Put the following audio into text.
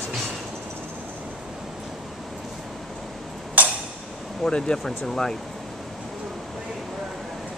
What a difference in light.